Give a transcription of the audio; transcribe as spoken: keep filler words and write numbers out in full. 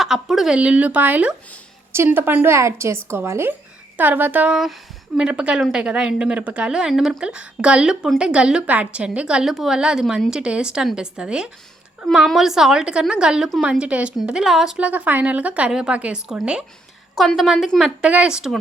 అప్పుడు వెల్లుల్లిపాయలు, చింతపండు యాడ్ చేసుకోవాలి. తర్వాత మిరపకాయలు ఉంటాయి కదా, ఎండు మిరపకాయలు ఎండు మిరపకాయలు గల్లుప్పు ఉంటే గల్లుప్పు యాడ్ చేయండి. గల్లుప్పు వల్ల అది మంచి టేస్ట్ అనిపిస్తుంది. మామూలు సాల్ట్ కన్నా గల్లుప్పు మంచి టేస్ట్ ఉంటుంది. లాస్ట్లో ఫైనల్గా కరివేపాకు వేసుకోండి. కొంతమందికి మెత్తగా ఇష్టం.